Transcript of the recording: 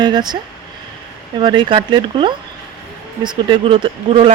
হয়ে গেছে। এবার এই কাটলেটগুলো বিস্কুটের গুঁড়ো।